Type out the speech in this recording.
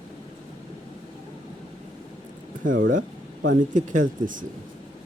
হ্যাঁ, ওরা পানিতে খেলতেছে।